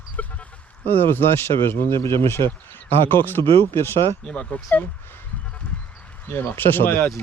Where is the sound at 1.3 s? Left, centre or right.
Left.